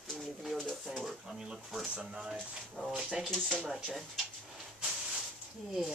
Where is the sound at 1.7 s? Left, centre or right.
Centre.